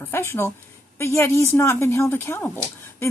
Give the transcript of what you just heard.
Professional, but yet he's not been held accountable.